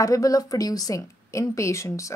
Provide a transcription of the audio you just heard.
Capable of producing in patients.